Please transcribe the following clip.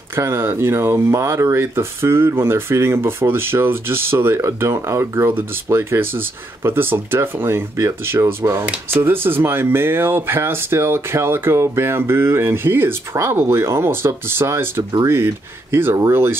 Kind of, you know, moderate the food when they're feeding them before the shows, just so they don't outgrow the display cases. But this will definitely be at the show as well. So this is my male pastel calico bamboo, and he is probably almost up to size to breed. He's a really